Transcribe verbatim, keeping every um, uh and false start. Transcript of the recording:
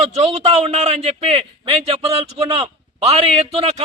జోగుతా ఉన్నారని చెప్పి మేము చెప్పదలుచుకున్నాం. భారీ ఎత్తున.